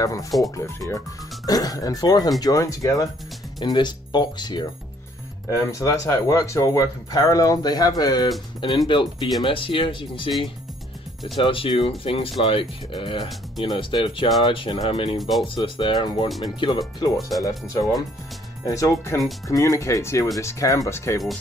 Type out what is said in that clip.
Have on a forklift here, and four of them joined together in this box here. So that's how it works. They all work in parallel. They have an inbuilt BMS here, as you can see. It tells you things like, you know, state of charge and how many volts there's there and what many kilowatts are left and so on. And it all communicates here with this CAN bus cable.